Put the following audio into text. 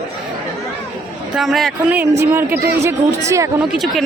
তো আমরা এখনও এমজি মার্কেটে এই যে ঘুরছি, এখনও কিছু কেনা।